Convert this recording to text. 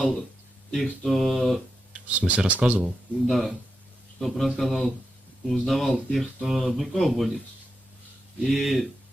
Тех, кто... В смысле, рассказывал? Да, чтоб рассказал, ну, сдавал тех, кто быков водит. И